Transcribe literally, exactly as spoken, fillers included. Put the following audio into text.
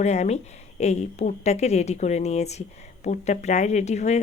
আমি এই পুরটাকে রেডি করে নিয়েছি। পুরটা প্রায় রেডি হয়ে।